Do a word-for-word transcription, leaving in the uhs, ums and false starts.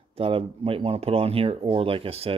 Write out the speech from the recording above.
that I might wanna put on here, or like I said,